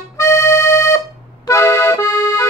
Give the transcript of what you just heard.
(no speech)